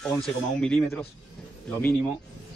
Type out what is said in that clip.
11,1 milímetros, lo mínimo.